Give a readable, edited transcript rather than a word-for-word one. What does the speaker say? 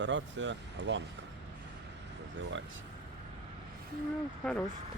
Ресторація Ланка називається. Ну, хорош.